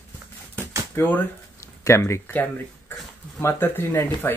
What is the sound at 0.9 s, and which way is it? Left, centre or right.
Speech, left.